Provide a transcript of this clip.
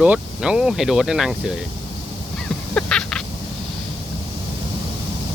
โดด เอ้า ให้โดดนะ นั่งเฉย